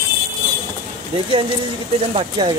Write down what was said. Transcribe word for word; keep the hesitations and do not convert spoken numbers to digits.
देखिए अंजलि जी, कितने जन भाग के आए।